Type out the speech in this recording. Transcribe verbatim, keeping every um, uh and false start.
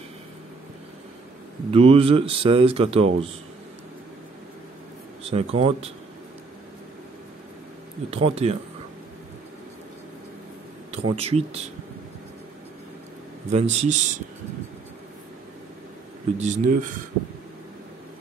douze, seize, quatorze, cinquante, le trente et un, trente-huit, vingt-six, le dix-neuf.